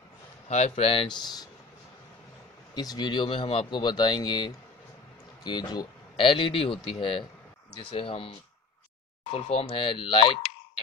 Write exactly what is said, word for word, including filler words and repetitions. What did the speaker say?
Hi friends, इस video में हम आपको बताएंगे कि जो एलईडी होती है, जिसे हम फुल फॉर्म है लाइट।